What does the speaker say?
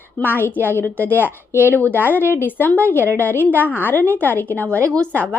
ಮಾಹಿತಿಯಾಗಿರುತ್ತದೆ. ಹೇಳುವುದಾದರೆ, ಡಿಸೆಂಬರ್ 2ರಿಂದ 6ನೇ ತಾರೀಕಿನವರೆಗೂ.